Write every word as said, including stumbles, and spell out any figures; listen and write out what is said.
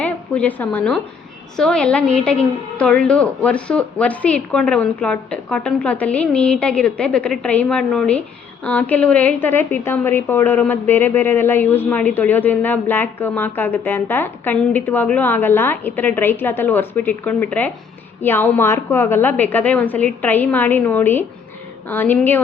ಪೂಜೆ ಸಾಮಾನು. ಸೊ ಎಲ್ಲ ನೀಟಾಗಿ ಹಿಂಗೆ ತೊಳೆದು ಒರೆಸು ಒರೆಸಿ ಇಟ್ಕೊಂಡ್ರೆ ಒಂದು ಕ್ಲಾತ್ ಕಾಟನ್ ಕ್ಲಾತಲ್ಲಿ ನೀಟಾಗಿರುತ್ತೆ. ಬೇಕಾದ್ರೆ ಟ್ರೈ ಮಾಡಿ ನೋಡಿ. ಕೆಲವ್ರು ಹೇಳ್ತಾರೆ ಪೀತಾಂಬರಿ ಪೌಡರು ಮತ್ತು ಬೇರೆ ಬೇರೆದೆಲ್ಲ ಯೂಸ್ ಮಾಡಿ ತೊಳೆಯೋದ್ರಿಂದ ಬ್ಲ್ಯಾಕ್ ಮಾರ್ಕ್ ಆಗುತ್ತೆ ಅಂತ. ಖಂಡಿತವಾಗ್ಲೂ ಆಗಲ್ಲ. ಈ ಥರ ಡ್ರೈ ಕ್ಲಾತಲ್ಲಿ ಒರೆಸ್ಬಿಟ್ಟು ಇಟ್ಕೊಂಡ್ಬಿಟ್ರೆ ಯಾವ ಮಾರ್ಕು ಆಗಲ್ಲ. ಬೇಕಾದರೆ ಒಂದ್ಸಲ ಟ್ರೈ ಮಾಡಿ ನೋಡಿ. ನಿಮಗೆ.